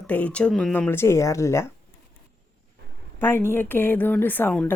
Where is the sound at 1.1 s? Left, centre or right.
Left.